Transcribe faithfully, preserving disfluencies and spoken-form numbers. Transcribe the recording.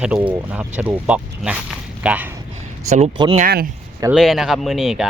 ชะโดนะครับชะโดปอกนะกะ สรุปผลงานกันเลยนะครับมื้อนี้กะ